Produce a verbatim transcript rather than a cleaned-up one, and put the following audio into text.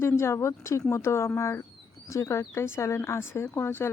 দিন যাবৎ ঠিক মতো আমার যে কয়েকটাই চ্যানেল আছে, কোনো চ্যানেল।